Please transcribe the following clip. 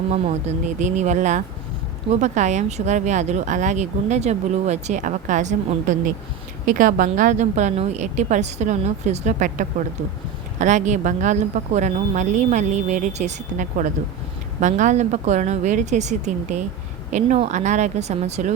ప్రారంభమవుతుంది. దీనివల్ల ఊబకాయం, షుగర్ వ్యాధులు, అలాగే గుండె జబ్బులు వచ్చే అవకాశం ఉంటుంది. ఇక బంగాళదుంపలను ఎట్టి పరిస్థితుల్లోనూ ఫ్రిడ్జ్లో పెట్టకూడదు. అలాగే బంగాళదుంప కూరను మళ్ళీ మళ్ళీ వేడి చేసి తినకూడదు. బంగాళదుంప కూరను వేడి చేసి తింటే ఎన్నో అనారోగ్య సమస్యలు.